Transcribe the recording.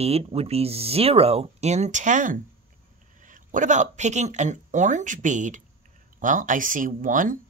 Would be 0 in 10. What about picking an orange bead? Well, I see 1,